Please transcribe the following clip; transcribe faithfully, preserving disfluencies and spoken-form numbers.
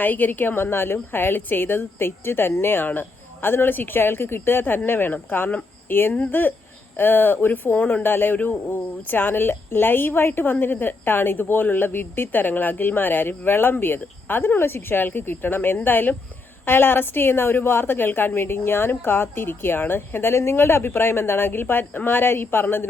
ന്യായീകരിക്കാൻ വന്നാലും അയാൾ ചെയ്തത് തെറ്റ് തന്നെയാണ്. അതിനുള്ള ശിക്ഷ അയാൾക്ക് കിട്ടുക തന്നെ വേണം. കാരണം എന്ത് ഒരു ഫോണുണ്ട്, അല്ലെ ഒരു ചാനൽ ലൈവായിട്ട് വന്നിരുന്നിട്ടാണ് ഇതുപോലുള്ള വിഡ്ഢിത്തരങ്ങൾ അഖിൽമാരാര് വിളമ്പിയത്. അതിനുള്ള ശിക്ഷ അയാൾക്ക് കിട്ടണം. എന്തായാലും അയാളെ അറസ്റ്റ് ചെയ്യുന്ന ഒരു വാർത്ത കേൾക്കാൻ വേണ്ടി ഞാനും കാത്തിരിക്കുകയാണ്. എന്തായാലും നിങ്ങളുടെ അഭിപ്രായം എന്താണ് അഖിൽ മാരാർ ഈ പറഞ്ഞതിന്?